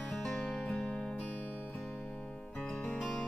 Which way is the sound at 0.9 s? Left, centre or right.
Centre.